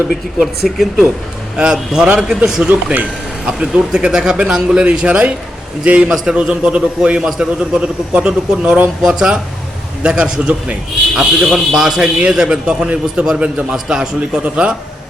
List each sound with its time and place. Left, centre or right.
0.3 s a man's voice: centre; by 6.1 s right
6.1 s a man's voice: centre
14.2 s speech: right